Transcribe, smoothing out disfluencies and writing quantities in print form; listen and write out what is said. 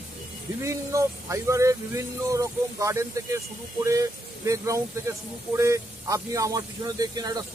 বিভিন্ন ফাইবারের বিভিন্ন রকম গার্ডেন থেকে শুরু করে প্লেগ্রাউন্ড থেকে শুরু করে আপনি আমার পিছনে দেখছেন একটা।